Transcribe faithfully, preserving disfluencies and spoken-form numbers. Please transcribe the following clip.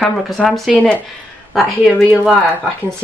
Camera, because I'm seeing it like here real life, I can see.